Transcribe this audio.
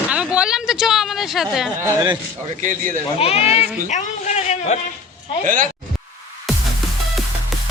আমি বললাম তো চ আমাদের সাথে। ওকে কে দিয়ে দেবে? এমন করে কেন?